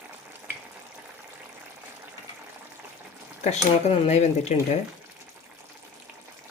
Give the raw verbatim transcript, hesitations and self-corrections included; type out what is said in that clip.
കഷ്ണങ്ങളൊക്കെ നന്നായി വെന്തിട്ടുണ്ട്.